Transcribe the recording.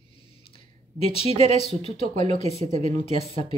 Decidere su tutto quello che siete venuti a sapere.